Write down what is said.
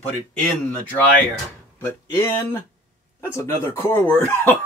Put it in the dryer. But in, that's another core word.